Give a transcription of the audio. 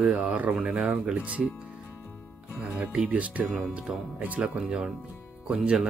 6.5 மணி நேரம் கழித்து நாங்கள் டிபிஎஸ் டெர்மினல் வந்துட்டோம். ஆக்சுவலாக கொஞ்சம் கொஞ்சம்.